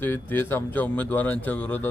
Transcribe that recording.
तेच आमच्या उमेदवारांच्या विरोधात.